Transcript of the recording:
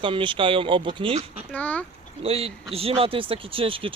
Tam mieszkają obok nich. No. No i zima to jest taki ciężki.